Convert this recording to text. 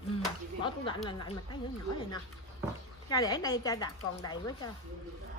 Ừ. Bỏ tủ lạnh là lạnh mà cái nhỏ nhỏ này nè. Cha để đây cha đặt còn đầy quá cha.